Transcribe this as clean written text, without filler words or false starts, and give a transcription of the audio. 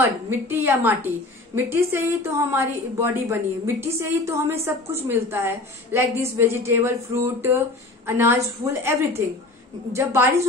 मिट्टी या माटी, मिट्टी से ही तो हमारी बॉडी बनी है, मिट्टी से ही तो हमें सब कुछ मिलता है, like this vegetable, fruit, अनाज, फूल, एवरीथिंग। जब बारिश।